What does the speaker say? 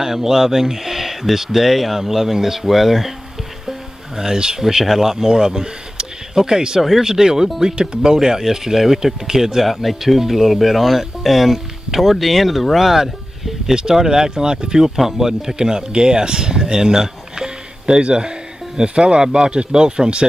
I am loving this day. I'm loving this weather. I just wish I had a lot more of them. Okay, so here's the deal. We took the boat out yesterday. We took the kids out and they tubed a little bit on it. And toward the end of the ride, it started acting like the fuel pump wasn't picking up gas. And there's a fellow I bought this boat from said